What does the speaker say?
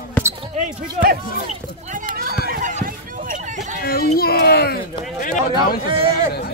Hey, pick up.